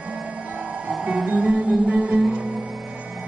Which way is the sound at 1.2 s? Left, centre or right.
Right.